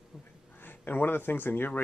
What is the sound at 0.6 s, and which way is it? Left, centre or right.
Speech, left.